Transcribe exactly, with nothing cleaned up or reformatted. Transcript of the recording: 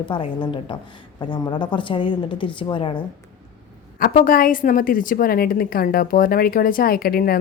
പറയുന്നുണ്ട് കേട്ടോ. അപ്പോൾ നമ്മളവിടെ കുറച്ച് നേരം ഇരുന്നിട്ട് തിരിച്ച് പോരാണ്. അപ്പോൾ ഗായ്സ്, നമ്മൾ തിരിച്ചു പോരാനായിട്ട് നിൽക്കാണ്ടോ. പോരുന്ന വഴിക്ക് അവിടെ ചായക്കടി ഉണ്ടായിരുന്നു.